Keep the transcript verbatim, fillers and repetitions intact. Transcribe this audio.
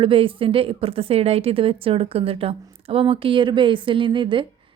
ബേസിന്റെ ഇപ്പുറത്തെ സൈഡായിട്ട് ഇത് വെച്ച് കൊടുക്കുന്നത് കേട്ടോ. അപ്പോൾ നമുക്ക് ഈ ഒരു ബേസിൽ നിന്ന് ഇത്